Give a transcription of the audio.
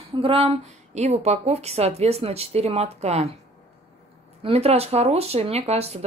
грамм. И в упаковке, соответственно, 4 мотка. Но метраж хороший, мне кажется,